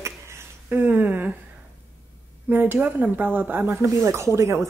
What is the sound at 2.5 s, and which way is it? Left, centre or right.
A woman's voice, right.